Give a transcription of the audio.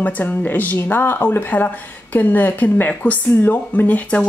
مثلا العجينة، اولا بحال كنمعكو سلو من حتى.